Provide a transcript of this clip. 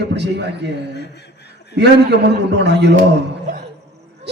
எப்படி செய்வாங்க? வேடிக்கை போது கொண்டு போனாங்களோ?